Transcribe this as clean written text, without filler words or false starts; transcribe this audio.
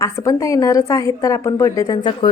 असं पण त्या येणारच आहेत, तर आपण बर्थडे त्यांचा करू.